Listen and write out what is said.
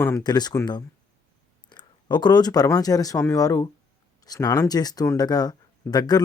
మనం తెలుసుకుందాం. ఒకరోజు పరమాచార్య స్వామివారు స్నానం చేస్తూ ఉండగా దగ్గర.